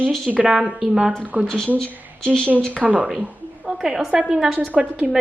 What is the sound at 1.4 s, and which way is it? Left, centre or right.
Speech, centre.